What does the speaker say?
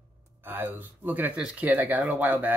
I was looking at this kit. I got it a while back.